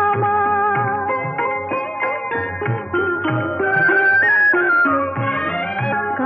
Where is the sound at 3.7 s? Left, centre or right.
Left.